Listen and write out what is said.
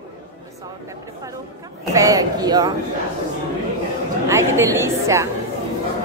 O pessoal até preparou um café aqui, ó. Ai, que delícia!